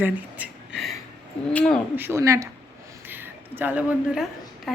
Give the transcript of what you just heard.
নিচ্ছে সোনাটা। তো চলো বন্ধুরা।